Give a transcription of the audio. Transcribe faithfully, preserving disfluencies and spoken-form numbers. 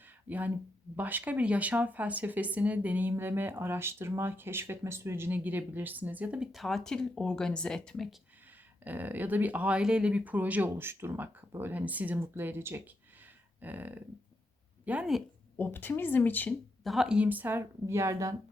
Yani başka bir yaşam felsefesini deneyimleme, araştırma, keşfetme sürecine girebilirsiniz. Ya da bir tatil organize etmek ya da bir aileyle bir proje oluşturmak böyle hani sizi mutlu edecek. Yani optimizm için daha iyimser bir yerden.